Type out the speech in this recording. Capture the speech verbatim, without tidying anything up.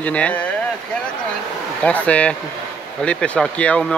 Né? É, que era grande. Tá certo. Olha aí, pessoal, aqui é o meu.